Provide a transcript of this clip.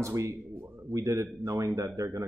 We did it knowing that they're gonna